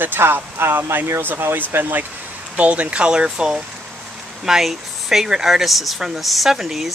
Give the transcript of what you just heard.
The top. My murals have always been like bold and colorful. My favorite artist is from the 70s.